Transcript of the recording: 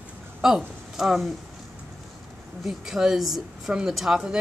Oh, because from the top of